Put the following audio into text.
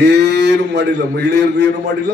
ಏನು ಮಾಡಿಲ್ಲ, ಮಹಿಳೆಯರಿಗೂ ಏನು ಮಾಡಿಲ್ಲ.